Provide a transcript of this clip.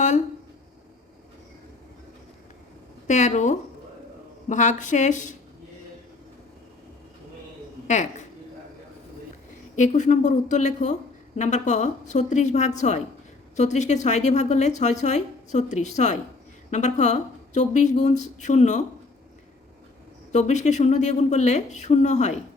13, ভাগশেষ 1। 21 নম্বর উত্তর লেখো। নাম্বার ক, 36 ভাগ 6, 36কে 6 দিয়ে ভাগ করলে 6 6 36, 6। নাম্বার খ, 24 গুণ 0, 24কে 0 দিয়ে গুণ করলে 0 হয়।